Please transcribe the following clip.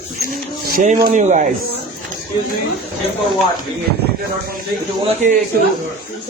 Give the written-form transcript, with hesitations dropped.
Shame on you guys. Excuse me, shame for what? Being educated or something? ওনাকে একটু।